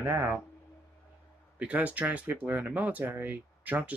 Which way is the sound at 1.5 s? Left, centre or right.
Centre.